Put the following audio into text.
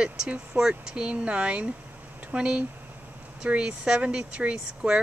At 214.9, 2373 square.